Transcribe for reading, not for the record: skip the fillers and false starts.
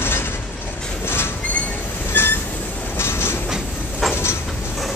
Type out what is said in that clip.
(no speech)